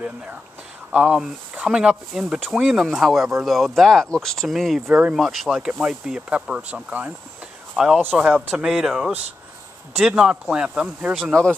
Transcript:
In there. Coming up in between them, however, though, that looks to me very much like it might be a pepper of some kind. I also have tomatoes. Did not plant them. Here's another